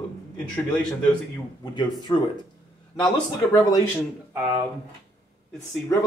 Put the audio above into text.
in tribulation, those that you would go through it. Now let's look at Revelation. Let's see,